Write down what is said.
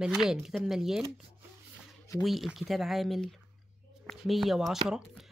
مليان، كتاب مليان، والكتاب عامل 110.